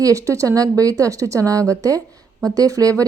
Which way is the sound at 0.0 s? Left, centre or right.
Centre.